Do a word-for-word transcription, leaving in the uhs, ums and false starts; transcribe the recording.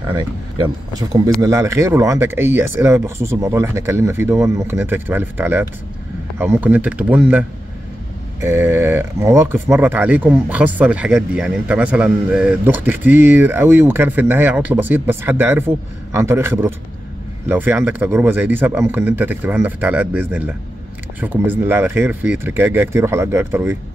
عينيا. يلا اشوفكم بإذن الله على خير، ولو عندك اي أسئلة بخصوص الموضوع اللي إحنا اتكلمنا فيه دون ممكن انت تكتبها لي في التعليقات، أو ممكن انت تكتبوا لنا آه، مواقف مرت عليكم خاصة بالحاجات دي. يعني انت مثلا آه، دخت كتير قوي وكان في النهاية عطل بسيط بس حد عرفه عن طريق خبرته. لو في عندك تجربه زي دي سابقه ممكن انت تكتبها لنا في التعليقات بإذن الله. اشوفكم بإذن الله على خير في تريكات جاية كتير وحلقات جاية أكتر. وإيه.